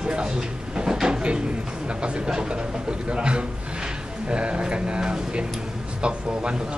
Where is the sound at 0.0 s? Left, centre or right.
Centre.